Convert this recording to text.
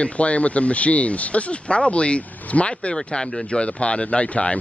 Playing with the machines. This is probably, it's my favorite time to enjoy the pond at nighttime.